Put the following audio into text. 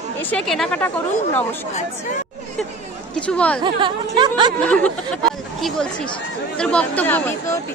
এসে কেনাকাটা করুন। নমস্কার। কিছু বল, কি বলছিস, তোর বক্তব্য বল।